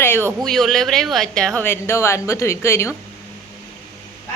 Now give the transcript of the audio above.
આવ્યો, હુયો લેવરાવ્યો, અત્યારે હવે દવા ને બધું કર્યું.